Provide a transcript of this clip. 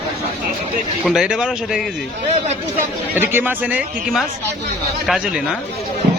কোনটা? এটা 1200 টাকা কেজি। এটা কি মাছ এনে? কি কি মাছ? কাজলি না?